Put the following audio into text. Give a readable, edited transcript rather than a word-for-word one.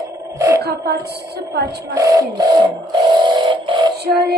Kapatıp açmak gerekiyor. Şöyle.